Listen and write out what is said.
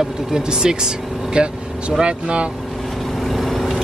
To 26. Okay, so right now.